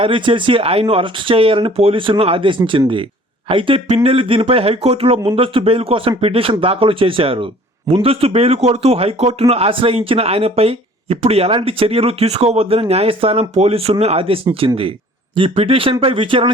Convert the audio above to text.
జారీ చేసి ఆయన్ను అరెస్టు చేయాలని పోలీసులను ఆదేశించింది. అయితే పిన్నెల్లి దీనిపై హైకోర్టులో ముందస్తు బెయిల్ కోసం పిటిషన్ దాఖలు చేశారు. ముందస్తు బెయిల్ కోరుతూ హైకోర్టును ఆశ్రయించిన ఆయనపై ఇప్పుడు ఎలాంటి చర్యలు తీసుకోవద్దని న్యాయస్థానం పోలీసులను ఆదేశించింది. ఈ పిటిషన్పై విచారణ.